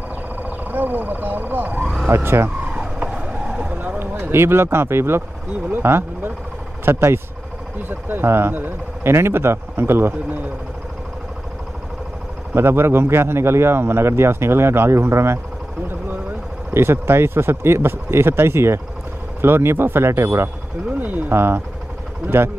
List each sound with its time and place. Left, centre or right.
0.4 s speech: right
2.0 s speech: right
2.7 s vehicle: centre
3.7 s speech: right
4.3 s speech: right
12.5 s speech: right
16.7 s speech: right
21.0 s speech: right